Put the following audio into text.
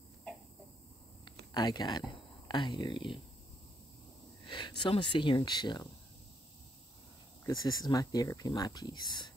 I got it. I hear you. So I'm going to sit here and chill. Because this is my therapy, my peace.